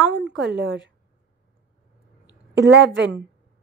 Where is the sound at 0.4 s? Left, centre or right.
Right.